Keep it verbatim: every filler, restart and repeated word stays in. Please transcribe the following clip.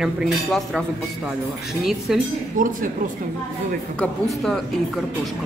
Прям принесла, сразу поставила. Шницель, Порция просто велика. Капуста и картошка.